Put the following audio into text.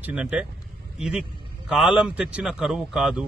వచ్చిందంటే ఇది కాలం తెచ్చిన కరువు కాదు.